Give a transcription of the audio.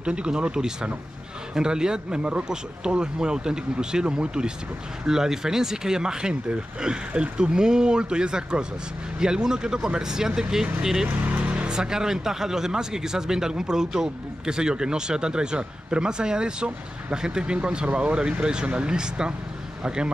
Auténtico y no lo turista, no. En realidad en Marruecos todo es muy auténtico, inclusive lo muy turístico. La diferencia es que haya más gente, el tumulto y esas cosas. Y alguno que otro comerciante que quiere sacar ventaja de los demás y que quizás venda algún producto, qué sé yo, que no sea tan tradicional. Pero más allá de eso, la gente es bien conservadora, bien tradicionalista acá en